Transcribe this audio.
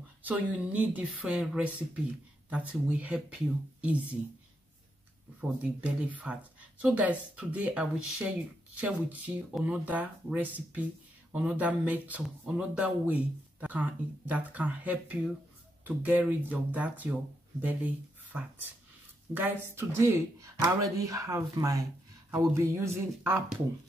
So you need different recipe that will help you easy for the belly fat. So guys, today I will share with you another recipe, another method, another way that can help you to get rid of that your belly fat. Guys, today I already have I will be using apple.